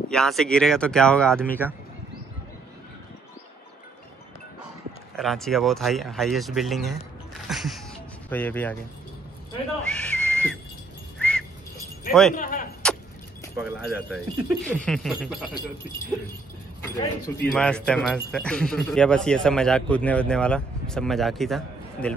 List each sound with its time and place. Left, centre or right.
0.1 s speech: centre
5.1 s speech: centre
9.8 s a sound: centre
11.1 s whistling: centre
12.1 s speech: centre
12.4 s speech: left
12.8 s vehicle: centre
13.6 s speech: centre
17.4 s speech: centre